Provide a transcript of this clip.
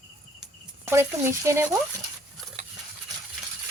তারপর একটু মিশিয়ে নেব।